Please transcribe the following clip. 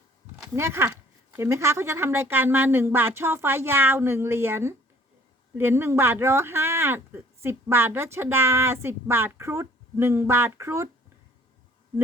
เนี่ยค่ะ เห็นไหมคะเขาจะทำรายการมา1 บาทช่อฟ้ายาว1เหรียญ เหรียญ1 บาทร5 10 บาทรัชดา10 บาทครุฑ1 บาทครุฑ